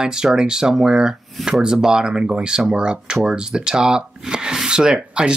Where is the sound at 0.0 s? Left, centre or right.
Centre.